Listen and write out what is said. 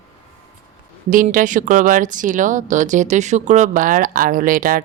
দিনটা শুক্রবার ছিল, তো যেহেতু শুক্রবার আর হলো এটা।